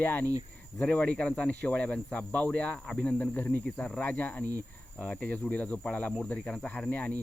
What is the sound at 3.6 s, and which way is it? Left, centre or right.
Speech, centre.